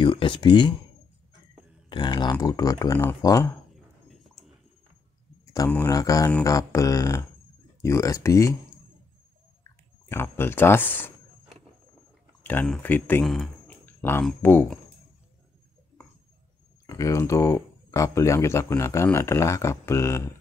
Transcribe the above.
USB dengan lampu 220 volt. Kita menggunakan kabel USB, kabel cas, dan fitting lampu. Oke, untuk kabel yang kita gunakan adalah kabel